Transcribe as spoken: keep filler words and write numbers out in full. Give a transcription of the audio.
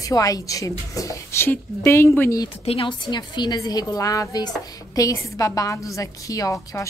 White. Achei bem bonito, tem alcinha finas e reguláveis, tem esses babados aqui, ó, que eu acho.